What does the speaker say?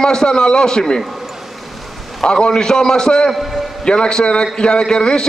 Είμαστε αναλώσιμοι. Αγωνιζόμαστε για να κερδίσει.